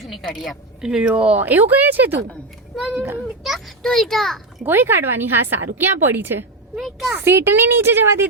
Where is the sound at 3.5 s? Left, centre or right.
Centre.